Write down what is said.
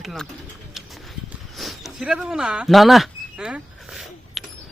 ছিঁড়ে দেবো না? না না। হ্যাঁ।